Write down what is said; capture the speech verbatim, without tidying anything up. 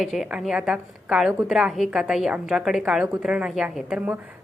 आणि आता काळं कुत्रं आहे का ताई? आमच्याकडे काळं कुत्रं नाही आहे. तर मग.